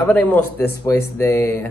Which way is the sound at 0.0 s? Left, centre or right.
Centre.